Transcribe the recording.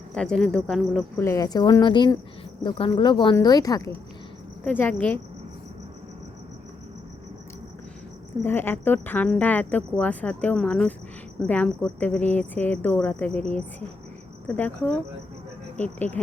তার জন্য দোকানগুলো খুলে গেছে। অন্য দিন দোকানগুলো বন্ধই থাকে। তো যাকগে, দেখো এত ঠান্ডা, এত কুয়াশাতেও মানুষ ব্যায়াম করতে বেরিয়েছে, দৌড়াতে বেরিয়েছে। তো দেখো এখানে।